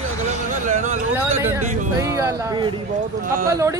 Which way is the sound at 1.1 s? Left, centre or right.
Centre.